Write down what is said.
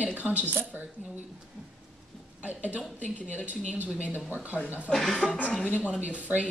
Made a conscious effort. You know, I don't think in the other two games we made them work hard enough on defense. You know, we didn't want to be afraid.